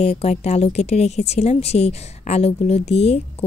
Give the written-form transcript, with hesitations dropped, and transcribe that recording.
কয়েকটা আলু কেটে রেখেছিলাম, সেই আলুগুলো দিয়ে।